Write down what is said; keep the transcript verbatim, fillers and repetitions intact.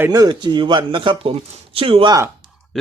เนอร์ จี วัน นะครับผมชื่อว่า